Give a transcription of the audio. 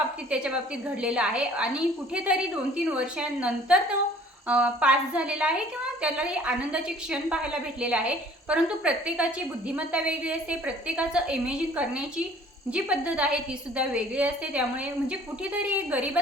बाबतीत त्याच्या बाबतीत घडलेलं आहे आणि कुठेतरी 2-3 वर्षांनंतर तो पास झालेला आहे किंवा त्याला हे आनंदाचे क्षण पाहायला भेटलेले आहे. परंतु प्रत्येकाची बुद्धिमत्ता वेगळी असते, प्रत्येकाचं इमेजिन करण्याची जी पद्धत आहे ती सुद्धा वेगळी असते. त्यामुळे म्हणजे कुठेतरी एक गरीब.